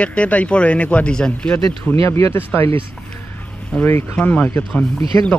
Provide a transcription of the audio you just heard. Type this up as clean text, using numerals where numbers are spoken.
একে টাইপৰ এনেকুৱা ডিজাইন, বিৰাটেই ধুনীয়া, বিৰাটেই ষ্টাইলিছ। আৰু এইখন মাৰ্কেটখন বিশেষ।